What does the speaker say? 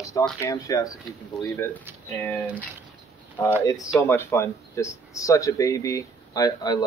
Stock camshafts, if you can believe it, and it's so much fun. Just such a baby. I love.